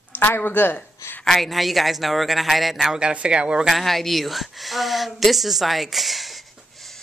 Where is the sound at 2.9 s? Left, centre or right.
Right.